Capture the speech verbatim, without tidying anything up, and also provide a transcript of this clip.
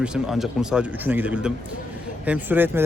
Ancak bunu sadece üçüne gidebildim. Hem süre yetmedi.